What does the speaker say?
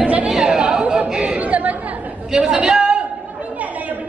Ya, okey. Okey, bersedia?